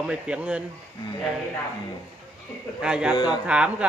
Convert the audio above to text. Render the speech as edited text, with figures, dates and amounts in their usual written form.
ไม่เสียเงิน ถ้าอยากสอบถามก็